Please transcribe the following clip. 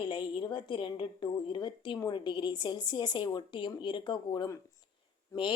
22 to 23 degree செல்சியஸை ஒட்டியும் இருக்கக்கூடும்.